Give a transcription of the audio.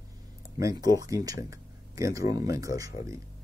Մենք կողքին չենք, կենտրոնում ենք աշխարհի։